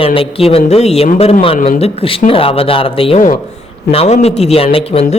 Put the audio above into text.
அன்னைக்கு வந்து எம்பெருமான் வந்து கிருஷ்ணர் அவதாரத்தையும், நவமி திதி அன்னைக்கு வந்து